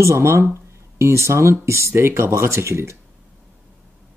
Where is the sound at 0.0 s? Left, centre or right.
Right.